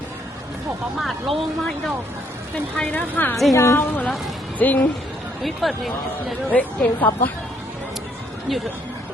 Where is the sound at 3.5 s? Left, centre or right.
Left.